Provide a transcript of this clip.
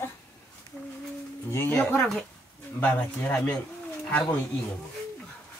Jenge baba chera meng harbong ingo.